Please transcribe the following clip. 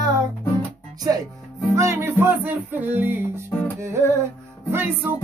Che, vem me fazer feliz. Vem.